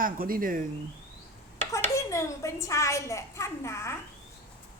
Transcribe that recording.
างคนที่หนึ่ง คนที่หนึ่งเป็นชายแหละท่านหนา